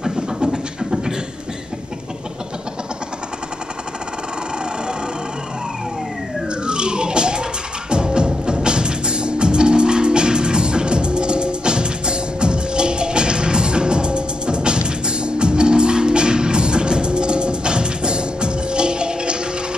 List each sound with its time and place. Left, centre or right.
0.0 s beatboxing: right
6.6 s a sound: right
7.9 s music: right